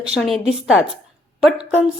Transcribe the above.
लक्षणे दिसताच पटकन.